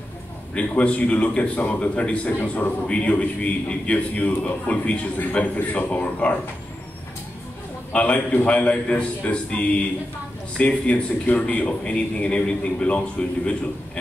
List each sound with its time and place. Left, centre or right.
0.6 s a man's voice: centre
7.9 s a man's voice: left